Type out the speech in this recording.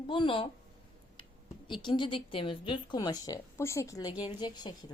Bunu ikinci diktiğimiz düz kumaşı bu şekilde gelecek şekilde.